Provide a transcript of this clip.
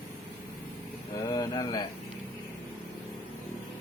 เออ นั่นแหละ